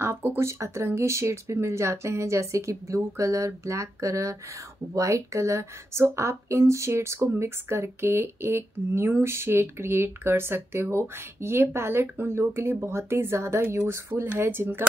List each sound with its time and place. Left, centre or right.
0.0 s speech: right